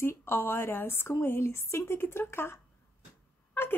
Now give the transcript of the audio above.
E horas com ele, sem ter que trocar.